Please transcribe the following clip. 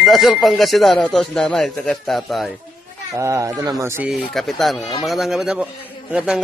Dasol Pangasinan, ito si nanay, tsaka si tatay. Ito naman si Kapitan. Magandang gabi na po. Magandang.